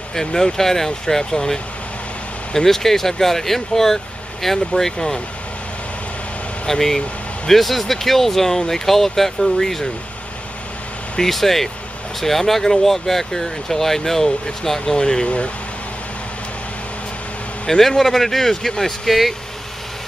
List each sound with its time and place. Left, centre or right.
0.1 s speech: centre
6.7 s speech: centre
11.1 s speech: centre
15.2 s speech: left
17.6 s speech: centre